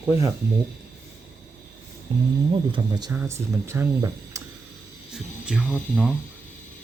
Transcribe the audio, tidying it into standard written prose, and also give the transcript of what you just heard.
กล้วยหักมุก อ๋อดูธรรมชาติสิมันช่างแบบ สุดยอดเนาะ